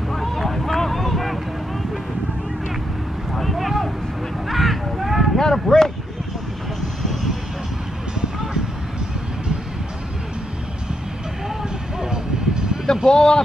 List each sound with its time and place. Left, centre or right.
0.1 s boat: centre
3.3 s vehicle: centre
4.5 s a sound: centre
5.4 s a sound: centre
12.0 s music: centre
12.8 s speech: centre